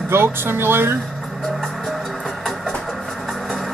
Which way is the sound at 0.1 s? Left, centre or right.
Right.